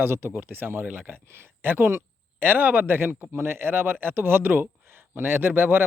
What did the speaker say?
রাজত্ব করতেছে আমার এলাকায়। এখন এরা আবার দেখেন, মানে এরা আবার এত ভদ্র, মানে এদের ব্যবহার।